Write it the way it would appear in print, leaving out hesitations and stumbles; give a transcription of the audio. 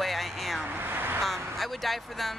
Way I am. I would die for them.